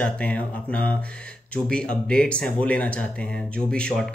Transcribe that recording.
चाहते हैं, अपना जो भी अपडेट्स हैं वो लेना चाहते हैं, जो भी शॉर्ट।